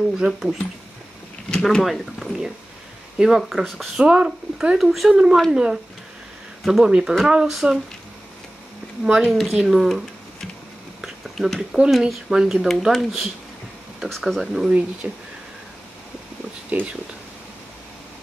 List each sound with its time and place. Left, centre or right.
0.2 s speech: centre
4.0 s speech: centre
4.7 s speech: centre
9.2 s speech: centre
15.0 s speech: centre
16.7 s speech: right